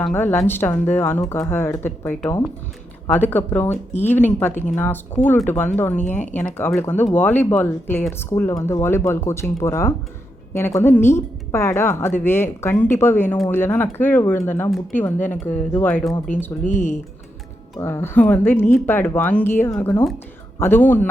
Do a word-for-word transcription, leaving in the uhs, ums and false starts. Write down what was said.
நாங்கள் லஞ்சில் வந்து அனுக்காக எடுத்துகிட்டு போயிட்டோம். அதுக்கப்புறம் ஈவினிங் பார்த்திங்கன்னா ஸ்கூல் விட்டு வந்தோடனே எனக்கு அவளுக்கு வந்து வாலிபால் பிளேயர், ஸ்கூலில் வந்து வாலிபால் கோச்சிங் போகிறா. எனக்கு வந்து நீ பேடாக அது வே கண்டிப்பாக வேணும், இல்லைன்னா நான் கீழே விழுந்தேன்னா முட்டி வந்து எனக்கு இதுவாகிடும் அப்படின்னு சொல்லி வந்து நீ பேட் வாங்கியே ஆகணும். அதுவும்.